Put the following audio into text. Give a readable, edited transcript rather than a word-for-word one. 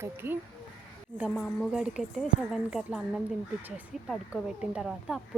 పక్కకి. ఇంకా మా అమ్మగాడికి అయితే 7కి అట్లా అన్నం తినిపించేసి పడుకోబెట్టిన తర్వాత అప్పుడు.